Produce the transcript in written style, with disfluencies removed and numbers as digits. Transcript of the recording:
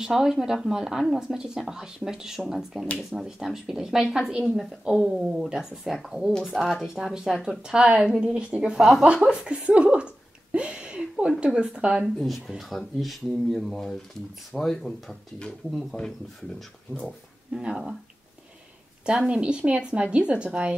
Schaue ich mir doch mal an, was möchte ich denn? Ach, ich möchte schon ganz gerne wissen, was ich da im Spiele. Ich meine, ich kann es eh nicht mehr. Oh, das ist ja großartig. Da habe ich ja total mir die richtige Farbe ausgesucht. Und du bist dran. Ich bin dran. Ich nehme mir mal die 2 und packe die hier oben rein und fülle entsprechend auf. Ja. Dann nehme ich mir jetzt mal diese drei.